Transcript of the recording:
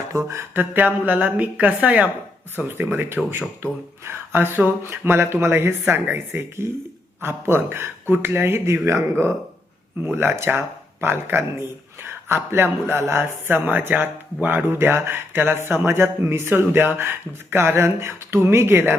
राहतो, तर त्या मुलाला मी कसा या संस्थेमध्ये ठेवू शकतो? असो, मला तुम्हाला हेच सांगायचं आहे की आपण कुठल्याही दिव्यांग मुलाच्या पालकांनी आपल्या मुलाला समाजात वाढू द्या, त्याला समाजात मिसळू द्या, कारण तुम्ही गेल्या.